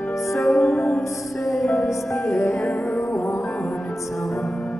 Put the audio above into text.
So says the arrow on its own.